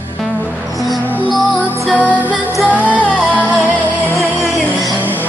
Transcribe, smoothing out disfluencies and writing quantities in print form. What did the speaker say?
More time and die.